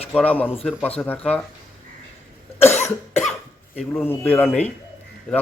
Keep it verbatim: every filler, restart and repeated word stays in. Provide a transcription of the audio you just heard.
করা, মানুষের পাশে থাকা, এগুলোর মধ্যে এরা নেই। এরা।